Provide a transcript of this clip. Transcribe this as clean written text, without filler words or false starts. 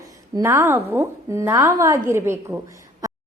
ನಾವು ನಾವಾಗಿರಬೇಕು.